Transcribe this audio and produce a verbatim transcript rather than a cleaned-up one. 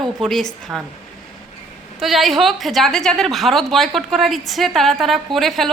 উপরে স্থান। তো যাই হোক, যাদের যাদের ভারত বয়কট করার ইচ্ছে তারা তারা করে ফেলো।